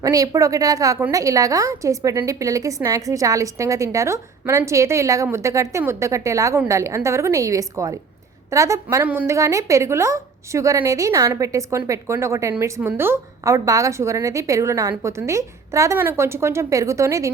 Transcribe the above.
మనం ఎప్పుడు ఒకటిలా కాకుండా ఇలాగా చేసి పెట్టండి. పిల్లలకి స్నాక్స్ చాలా ఇష్టంగా తింటారు. మనం చేతితో ఇలాగ ముద్ద కడితే ముద్ద కట్టేలాగా ఉండాలి, అంతవరకు నెయ్యి వేసుకోవాలి. తర్వాత మనం ముందుగానే పెరుగులో షుగర్ అనేది నానబెట్టేసుకొని పెట్టుకోండి ఒక 10 మినిట్స్ ముందు. అప్పుడు బాగా షుగర్ అనేది పెరుగులో నానిపోతుంది. తర్వాత మనం కొంచెం కొంచెం పెరుగుతోనే దీన్ని